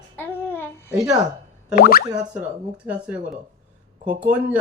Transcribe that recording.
এইটা? তাহলে মুখ থেকে হাত সরাও, মুখ থেকে হাত সরিয়ে বলো। খোকন।